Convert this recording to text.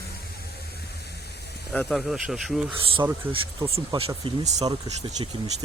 Evet arkadaşlar, şu Sarı Köşk, Tosun Paşa filmi Sarı Köşk'te çekilmişti.